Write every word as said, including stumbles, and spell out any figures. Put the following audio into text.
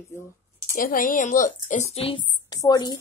Yes, I am. Look, it's three forty.